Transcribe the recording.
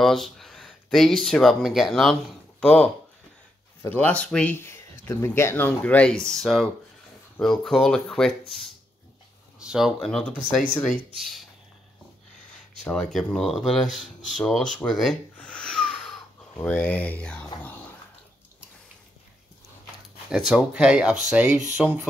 These two haven't been getting on, but for the last week they've been getting on great, so we'll call it quits. So another potato each. Shall I give them a little bit of sauce with it? It's okay, I've saved some for